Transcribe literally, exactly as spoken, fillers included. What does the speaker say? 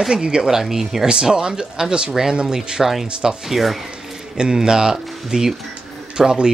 I think you get what I mean here. So I'm, I'm just randomly trying stuff here in uh, the probably